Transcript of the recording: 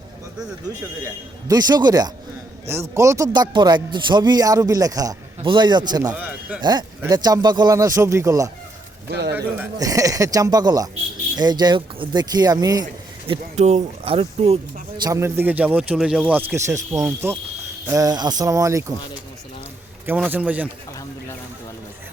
200 করে। কলা তো দাগ পড়া, একদম সবই আরবি লেখা, বোঝাই যাচ্ছে না। হ্যাঁ, এটা চাম্পা কলা না সবরি কলা? চাম্পা কলা। এই যাই হোক, দেখি আমি একটু আর একটু সামনের দিকে যাব, চলে যাব আজকে শেষ পর্যন্ত। আসসালামু আলাইকুম, কেমন আছেন ভাইজান? আলহামদুলিল্লাহ, ভালো।